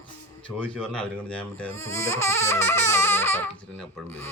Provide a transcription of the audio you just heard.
ചോദിച്ചു പറഞ്ഞാൽ അവരും കൂടെ ഞാൻ മറ്റേ സുഖമില്ലാത്ത കുട്ടികളെ ചോദിച്ചു പറഞ്ഞാൽ അവരെ തർക്കിച്ചിട്ട് തന്നെ എപ്പോഴും വരും.